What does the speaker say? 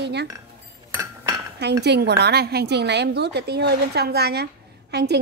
Nhá. Hành trình của nó này, hành trình là em rút cái ti hơi bên trong ra nhá. Hành trình.